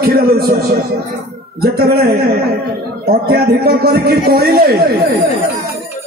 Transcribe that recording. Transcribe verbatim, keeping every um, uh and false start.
କ୍ଷୀର ଦଉଛ। ଯେତେବେଳେ ଅତ୍ୟାଧିକ କରିକି କହିଲେ।